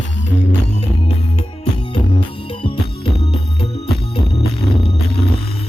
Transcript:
(no speech)